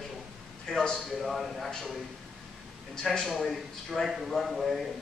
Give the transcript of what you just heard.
Tailskid on and actually intentionally strike the runway and